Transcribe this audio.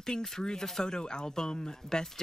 Flipping through the photo album, Beth.